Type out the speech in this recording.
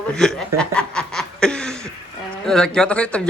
કયો તો ખરી તમે.